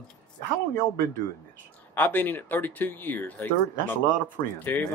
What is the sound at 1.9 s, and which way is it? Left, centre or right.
Speech, left.